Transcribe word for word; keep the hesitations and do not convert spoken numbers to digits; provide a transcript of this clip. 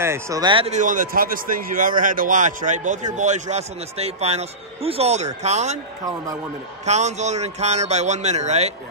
Okay, so that had to be one of the toughest things you've ever had to watch, right? Both your boys wrestled in the state finals. Who's older, Colin? Colin by one minute. Colin's older than Connor by one minute, right? Yeah.